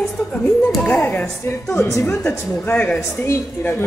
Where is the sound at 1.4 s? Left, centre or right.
Left.